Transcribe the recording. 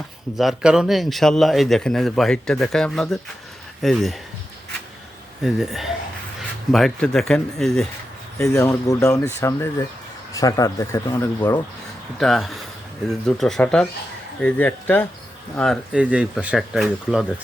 যার কারণে ইনশাল্লাহ এই দেখেন, এই যে বাহিরটা দেখায় আপনাদের, এই যে বাহিরটা দেখেন, এই যে আমার গোডাউনের সামনে যে শাটার দেখেন অনেক বড়, এটা এই যে দুটো শাটার, এই যে একটা আর এই যে এই পাশে একটা, এই যে খোলা দেখছেন।